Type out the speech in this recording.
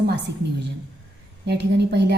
मासिक नियोजन. या ठिकाणी पहिल्या.